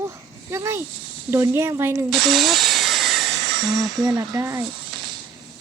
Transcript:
ยังไง โดนแย่งไปหนึ่งประตูครับ เพื่อนรับได้